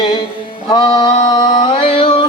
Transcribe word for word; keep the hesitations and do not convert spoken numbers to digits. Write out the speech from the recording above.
হায়।